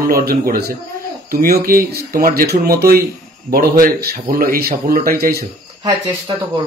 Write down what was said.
অর্জন করেছে, তুমিও কি তোমার জেঠুর মতোই বড় হয়ে সাফল্য, এই সাফল্যটাই চাইছো? হ্যাঁ, চেষ্টা তো করবো।